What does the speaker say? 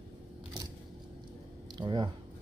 Oh yeah.